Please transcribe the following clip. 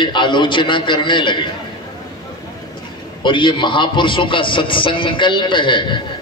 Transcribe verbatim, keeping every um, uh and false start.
आलोचना करने लगे। और ये महापुरुषों का सत्संकल्प है।